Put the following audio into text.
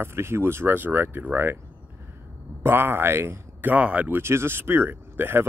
After he was resurrected, right? By God, which is a spirit, the heavenly.